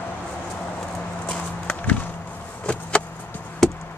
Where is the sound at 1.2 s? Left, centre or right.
Centre.